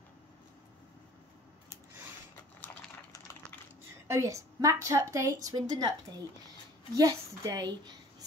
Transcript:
Oh yes, match update, Swindon update. Yesterday,